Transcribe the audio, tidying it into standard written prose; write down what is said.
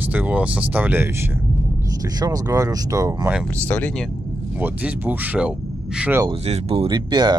Его составляющая. Что еще раз говорю, что в моем представлении вот здесь был Shell. Shell здесь был, ребят.